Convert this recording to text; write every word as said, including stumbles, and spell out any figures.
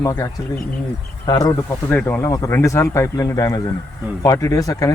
మాకు యాక్చువల్గా ఈ తార్ రోడ్డు కొత్తది వేయటం వల్ల మాకు రెండు సార్లు pipe line damage అయింది. ఫార్టీ డేస్ కనీసం.